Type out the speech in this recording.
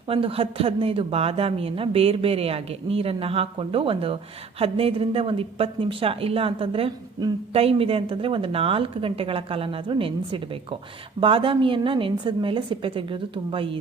ಒಂದು 10-15 ಬಾದಾಮಿಯನ್ನು ಬೇರೆ ಬೇರೆಯಾಗಿ ನೀರನ್ನು ಹಾಕ್ಕೊಂಡು ಒಂದು 15ರಿಂದ ಒಂದು 20 ನಿಮಿಷ, ಇಲ್ಲ ಅಂತಂದರೆ ಟೈಮ್ ಇದೆ ಅಂತಂದರೆ ಒಂದು 4 ಗಂಟೆಗಳ ಕಾಲನಾದರೂ ನೆನೆಸಿಡಬೇಕು. ಬಾದಾಮಿಯನ್ನು ನೆನೆಸಿದ ಮೇಲೆ ಸಿಪ್ಪೆ ತೆಗೆಯೋದು ತುಂಬ ಈಸಿ.